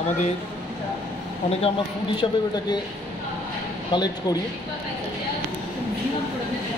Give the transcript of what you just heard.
আমাদের অনেকে আমরা ফুড হিসাবে এটাকে কালেক্ট করি।